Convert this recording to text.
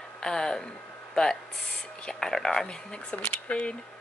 But yeah, I don't know. I'm in like so much pain.